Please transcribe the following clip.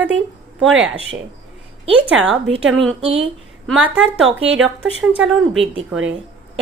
দিন পরে আসে। এছাড়াও ভিটামিন ই মাথার ত্বকে রক্ত সঞ্চালন বৃদ্ধি করে।